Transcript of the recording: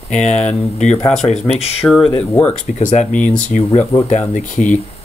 And do your passphrase. Make sure that it works, because that means you wrote down the key.